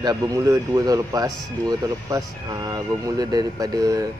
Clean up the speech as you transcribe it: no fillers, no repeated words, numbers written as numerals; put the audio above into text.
Dah bermula 2 tahun lepas, 2 tahun lepas bermula daripada.